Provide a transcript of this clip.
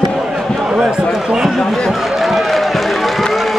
Ouais, c'est carton rouge.